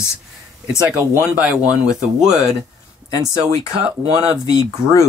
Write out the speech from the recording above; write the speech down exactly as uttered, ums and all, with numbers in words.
It's like a one by one with the wood, and so we cut one of the grooves.